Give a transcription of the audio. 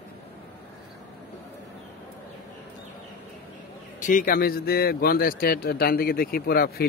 ঠিক আমি যদি গন্ধ স্টেট ডান দিকে দেখি পুরা ফিল্ড।